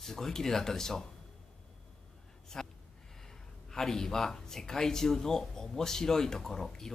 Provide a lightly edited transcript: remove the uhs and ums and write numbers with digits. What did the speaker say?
すごい綺麗だったでしょ。ハリーは世界中の面白いところ、いろ